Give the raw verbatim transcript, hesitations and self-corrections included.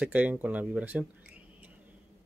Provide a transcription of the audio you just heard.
Se caigan con la vibración.